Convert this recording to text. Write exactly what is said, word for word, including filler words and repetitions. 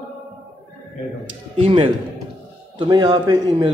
Email. तो मैं यहाँ पे ईमेल।